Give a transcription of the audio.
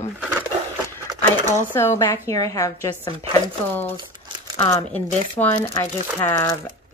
I also, back here, I have just some pencils. In this one, I just have